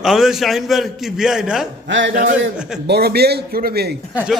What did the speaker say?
আমাদের শাহিন ভাইয়ের কি বিয়াই না? হ্যাঁ, এটা আমাদের বড় বিয়ে, ছোট বিয়ে।